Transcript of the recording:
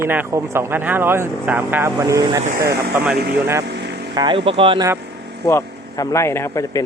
มีนาคม 2563 ครับ วันนี้นัทเตอร์ครับก็มารีวิวนะครับ ขายอุปกรณ์นะครับ พวกทำไร่นะครับ ก็จะเป็น